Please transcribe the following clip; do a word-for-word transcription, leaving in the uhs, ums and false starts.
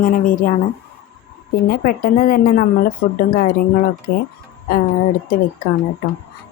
ഇങ്ങനെ വരികയാണ്. പിന്നെ പെട്ടെന്ന് തന്നെ നമ്മൾ ഫുഡും കാര്യങ്ങളൊക്കെ എടുത്ത് വെക്കുകയാണ് കേട്ടോ.